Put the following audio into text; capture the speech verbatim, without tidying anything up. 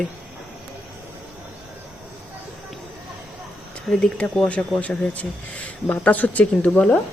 চারিদিকটা কুয়াশা কুয়াশা হয়েছে, বাতাস হচ্ছে কিন্তু বলো।